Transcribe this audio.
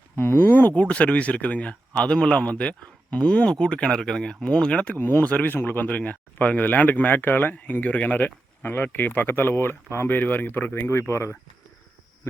3 கூட்டு சர்வீஸ் இருக்குதுங்க. அதுவும் இல்லாமல் வந்து 3 கூட்டு கிணறு இருக்குதுங்க. 3 கிணத்துக்கு 3 சர்வீஸ் உங்களுக்கு வந்துருங்க. பாருங்கள், இந்த லேண்டுக்கு மேற்கால இங்கே ஒரு கிணறு நல்லா பக்கத்தால் ஓலை பாம்பேரி பாருங்க இப்போ இருக்குது. எங்கே போய் போகிறது?